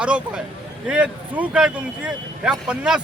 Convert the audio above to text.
आरोप आहे. हे चूक आहे तुमची. ह्या 50.